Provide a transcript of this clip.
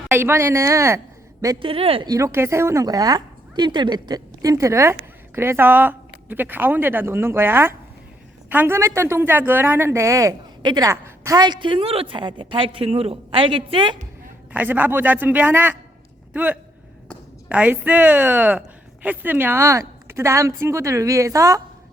이번에는 매트를 이렇게 세우는 거야. 뜀틀 매트, 뜀틀을. 그래서 이렇게 가운데다 놓는 거야. 방금 했던 동작을 하는데 얘들아, 발 등으로 차야 돼. 발 등으로. 알겠지? 다시 봐보자. 준비. 하나, 둘. 나이스. 했으면 그 다음 친구들을 위해서.